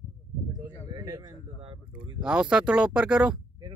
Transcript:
हाँ उस्ताद थोड़ा ऊपर करो।